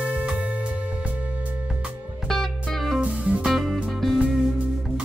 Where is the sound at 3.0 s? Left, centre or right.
Right.